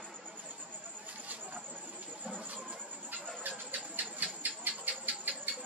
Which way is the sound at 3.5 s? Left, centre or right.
Right.